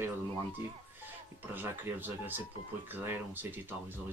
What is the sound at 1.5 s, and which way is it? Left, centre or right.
Speech, centre.